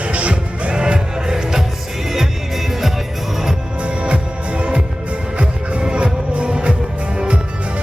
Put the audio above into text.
Що берег там свій віднайду.